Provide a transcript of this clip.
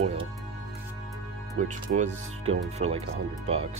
Oil, which was going for like $100.